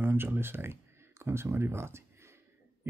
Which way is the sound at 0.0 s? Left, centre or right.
Right.